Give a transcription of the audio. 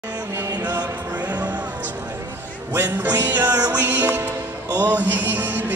In our prayers, when we are weak, oh, He.